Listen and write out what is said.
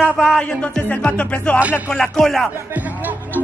Y entonces el vato empezó a hablar con la cola.